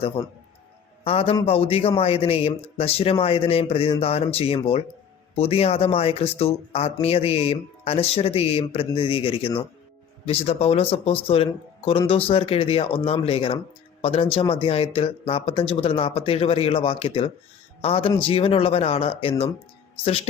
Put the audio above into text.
ആദം ഭൗതികമായതിനെയും നശ്വരമായതിനെയും പ്രതിനിധാനം ചെയ്യുമ്പോൾ പുതിയ ആദമായ ക്രിസ്തു ആത്മീയതയെയും അനശ്വരതയെയും പ്രതിനിധീകരിക്കുന്നു. വിശുദ്ധ പൗലോസ് അപ്പോസ്തലൻ കൊറിന്തോസുകാർക്കെഴുതിയ ഒന്നാം ലേഖനം 15-ാം അധ്യായത്തിൽ 45 മുതൽ 47 വരെയുള്ള വാക്യത്തിൽ ആദം ജീവനുള്ളവനാണ് എന്നും സൃഷ്ടി.